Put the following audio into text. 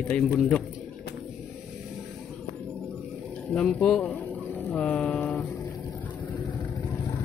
Kita yung bundok. Lang po.